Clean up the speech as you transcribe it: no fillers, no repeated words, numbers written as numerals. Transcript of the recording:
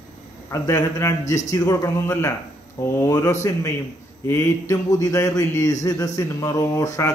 അദ്ദേഹത്തിന് അഡ്ജസ്റ്റ് ചെയ്ത് കൊടുക്കണമെന്നൊന്നുമല്ല. ഓരോ സിനിമയും ഏറ്റവും പുതിയതായി റിലീസ് ചെയ്ത സിനിമ റോഷാക്ക്.